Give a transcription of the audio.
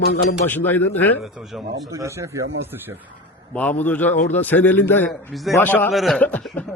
Mangalın başındaydın. He? Evet hocam. Mahmut Hoca şef ya, master şef. Mahmut Hoca orada sen elinde Bizde başa yamakları.